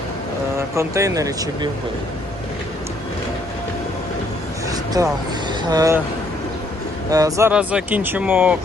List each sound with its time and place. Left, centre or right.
0.8 s speech: centre
5.0 s speech: centre
7.1 s speech: centre